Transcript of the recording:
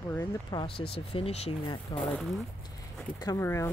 We're in the process of finishing that garden. You come around.